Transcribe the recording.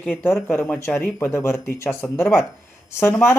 कर्मचारी पदभरतीच्या संदर्भात सन्मान.